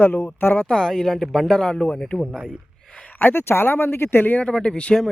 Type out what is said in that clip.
తర్వాత ఇలాంటి బండరాళ్ళు అనేటివి ఉన్నాయి. అయితే చాలామందికి తెలియనటువంటి విషయం.